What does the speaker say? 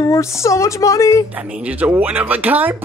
Worth so much money. That means it's a one-of-a-kind.